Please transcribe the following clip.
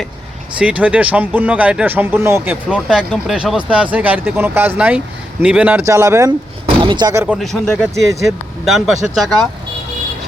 Seat হইতে সম্পূর্ণ গাড়িটা সম্পূর্ণ ওকে। ফ্লোরটা একদম ফ্রেশ অবস্থায় আছে, গাড়িতে কোনো কাজ নাই, নিবেন আর চালাবেন। আমি চাকার কন্ডিশন দেখাচ্ছি, এই যে ডান পাশের চাকা।